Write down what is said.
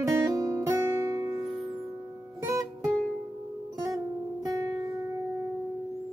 (no speech)